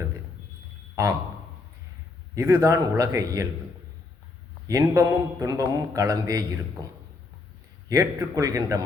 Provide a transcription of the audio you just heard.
ஆம், இதுதான் உலக இயல்பு. இன்பமும் துன்பமும் கலந்தே இருக்கும். ஏற்றுக்கொள்கின்ற.